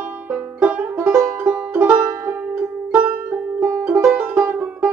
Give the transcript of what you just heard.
(no speech)